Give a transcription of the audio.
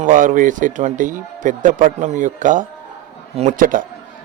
వారు వేసేటువంటి పెద్దపట్నం యొక్క ముచ్చట.